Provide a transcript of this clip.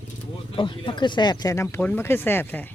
โอ้ยมันคือแซ่บแท้น้ำผลมันคือแซ่บแท้